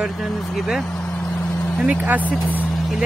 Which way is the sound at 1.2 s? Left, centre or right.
Centre.